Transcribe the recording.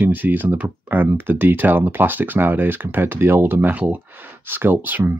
Opportunities and the detail on the plastics nowadays compared to the older metal sculpts from